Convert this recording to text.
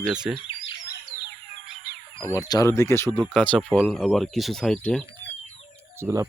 গেছে। আবার চারিদিকে শুধু কাঁচা ফল, আবার কিছু সাইডে। যদি।